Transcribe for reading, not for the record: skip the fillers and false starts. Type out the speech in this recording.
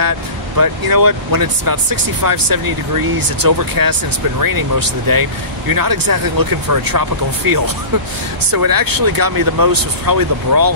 But you know what? When it's about 65, 70 degrees, it's overcast and it's been raining most of the day, you're not exactly looking for a tropical feel. So what actually got me the most was probably the Brawling.